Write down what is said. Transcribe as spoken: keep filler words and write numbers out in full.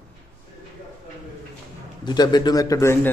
দুইটা বেডরুম, একটা ড্রয়িং।